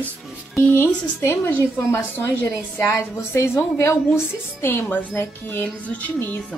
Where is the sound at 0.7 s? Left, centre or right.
Left.